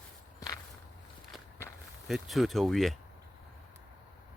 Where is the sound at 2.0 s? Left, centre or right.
Centre.